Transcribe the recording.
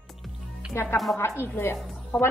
อยากกลับมาพักอีกเลยอะเพราะว่า